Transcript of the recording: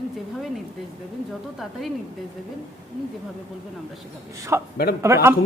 যেভাবে নির্দেশ দেবেন, যত তাড়াতাড়ি নির্দেশ দেবেন, উনি যেভাবে বলবেন আমরা সেভাবে। ম্যাডাম।